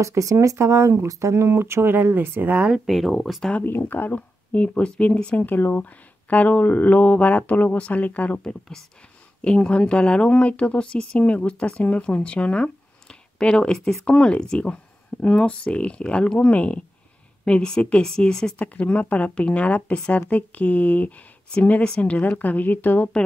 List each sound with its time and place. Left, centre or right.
0.0 s speech: right
2.9 s speech: centre
3.6 s speech: left
5.4 s speech: left; by 18.5 s centre
18.6 s speech: left